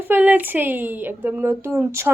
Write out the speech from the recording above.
ফেলেছি একদম নতুন।